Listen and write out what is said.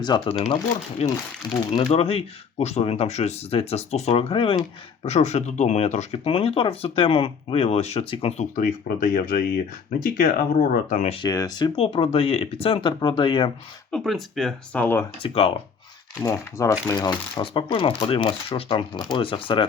Взяти один набор, він був недорогий, коштував він там щось, здається, 140 гривень. Прийшовши додому, я трошки помоніторив цю тему. Виявилось, що ці конструктори їх продає вже і не тільки Аврора, там ще Сільпо продає, Епіцентр продає. Ну, в принципі, стало цікаво. Тому зараз ми його розпакуємо, подивимося, що ж там знаходиться всередині.